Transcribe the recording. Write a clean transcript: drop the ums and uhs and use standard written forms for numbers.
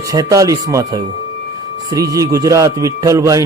46માં થયું. શ્રીજી ગુજરાત વિઠ્ઠલભાઈ.